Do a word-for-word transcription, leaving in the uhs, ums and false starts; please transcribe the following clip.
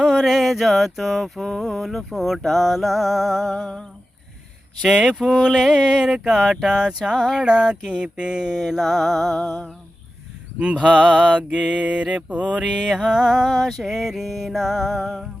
রে যত ফুল ফোটালাম, সে ফুলের কাঁটা ছাড়া কি পেলাম? ভাগ্যের পরিহাসেরই না।